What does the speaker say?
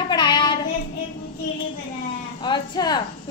पढ़ाया आज? अच्छा।